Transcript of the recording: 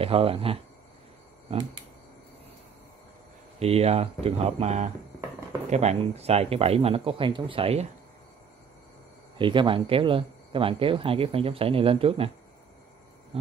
Thôi bạn ha. Đó. Thì trường hợp mà các bạn xài cái bẫy mà nó có khoen chống sảy thì các bạn kéo lên, các bạn kéo hai cái khoen chống sảy này lên trước nè.